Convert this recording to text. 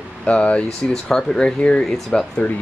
You see this carpet right here? It's about 30